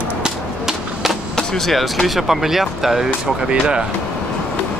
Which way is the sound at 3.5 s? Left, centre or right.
Centre.